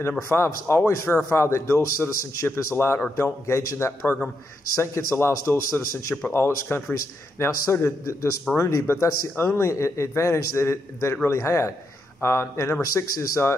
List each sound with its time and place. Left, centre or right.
0.3 s a man's voice: left
9.7 s a man's voice: left